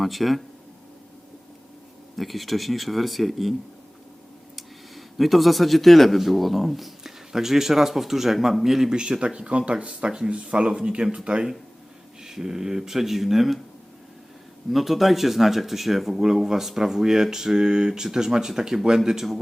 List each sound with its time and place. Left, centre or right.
0.0 s a man's voice: centre
2.1 s a man's voice: centre
4.5 s speech: centre; by 11.2 s right
12.2 s speech: centre
14.7 s speech: centre